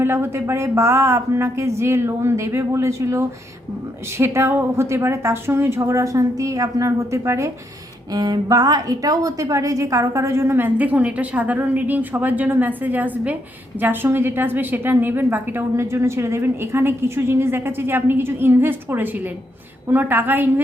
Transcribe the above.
হতে পারে, বা আপনাকে যে লোন দেবে বলেছিল সেটাও হতে পারে, তার সঙ্গে ঝগড়া অশান্তি আপনার হতে পারে। বা এটাও হতে পারে যে কারো কারোর জন্য, দেখুন এটা সাধারণ রিডিং, সবার জন্য মেসেজ আসবে, যার সঙ্গে যেটা আসবে সেটা নেবেন, বাকিটা অন্যের জন্য ছেড়ে দেবেন। এখানে কিছু জিনিস দেখাচ্ছে যে আপনি কিছু ইনভেস্ট করেছিলেন, কোনো টাকা ইনভেস্ট।